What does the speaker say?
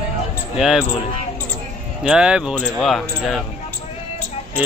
जय भोले, जय भोले, वाह जय भोले।